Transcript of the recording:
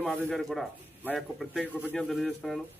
మాధవ్ గారు కూడా నా యొక్క ప్రత్యేక కృతజ్ఞతలు తెలియజేస్తున్నాను.